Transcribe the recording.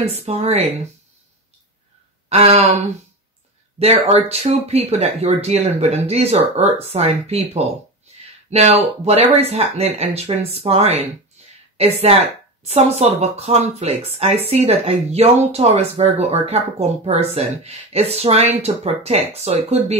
Transpiring. There are two people that you're dealing with, and these are earth sign people. Now, whatever is happening and transpiring is that some sort of a conflict. I see that a young Taurus, Virgo, or Capricorn person is trying to protect. So it could be